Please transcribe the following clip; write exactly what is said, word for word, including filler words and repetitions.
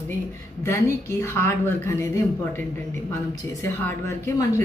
దానికి hard work అనేది important అండి. మనం చేసే హార్డ్ వర్కే మన.